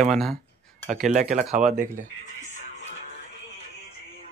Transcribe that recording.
मन ह अकेला अकेला खावा देख ले।